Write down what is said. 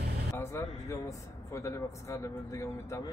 Azizlar, videomiz foydali va qiziqarli bo'ldi degan umiddamiz.